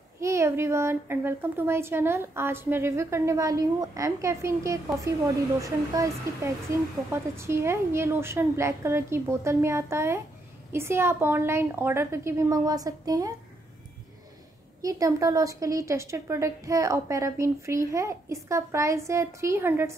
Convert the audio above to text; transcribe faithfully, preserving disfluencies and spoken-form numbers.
Hey everyone and welcome to my channel. आज मैं review करने वाली हूँ एम कैफीन के coffee body lotion का। इसकी पैकेजिंग बहुत अच्छी है। ये lotion black colour की बोतल में आता है। इसे आप ऑनलाइन ऑर्डर करके भी मंगवा सकते हैं। ये dermatologically tested product है और पैराबीन फ्री है। इसका प्राइस है थ्री हंड्रेड।